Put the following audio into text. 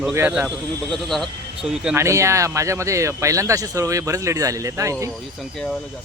बघूया आता आपण. तुम्ही बघतच आहात, so you can. आणि या माझ्यामध्ये पहिल्यांदा असे सर्व बरेच लेडीज आलेले आहेत ना I think. ही संख्या यावेळेला जास्त.